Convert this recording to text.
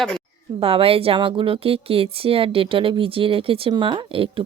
বাবা এই জামাগুলোকে কেচে আর ডেটলে ভিজিয়ে রেখেছে মা, একটু।